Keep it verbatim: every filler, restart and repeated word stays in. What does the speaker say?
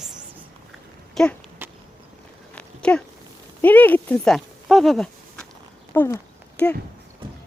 Gel. Gel. Nereye gittin sen? Baba baba. Baba gel.